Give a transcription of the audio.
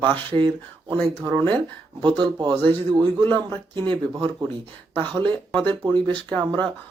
বাঁশের অনেক ধরনের বোতল পাওয়া যায়, যদি ওইগুলো আমরা কিনে ব্যবহার করি তাহলে আমাদের পরিবেশকে আমরা